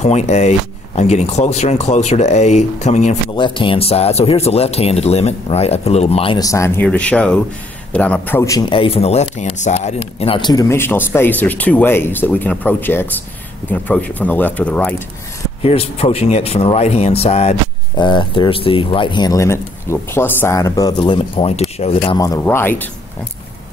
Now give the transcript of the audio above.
Point A. I'm getting closer and closer to A coming in from the left-hand side. So here's the left-handed limit, right? I put a little minus sign here to show that I'm approaching A from the left-hand side. And in our two-dimensional space, there's two ways that we can approach x. We can approach it from the left or the right. Here's approaching x from the right-hand side. There's the right-hand limit, little plus sign above the limit point to show that I'm on the right. Okay.